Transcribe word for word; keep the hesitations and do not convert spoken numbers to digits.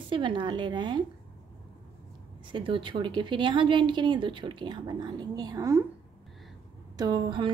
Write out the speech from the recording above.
इसे बना ले रहे हैं। इसे दो छोड़ के फिर यहाँ ज्वाइंट करेंगे, दो छोड़ के यहाँ बना लेंगे हम। तो हम।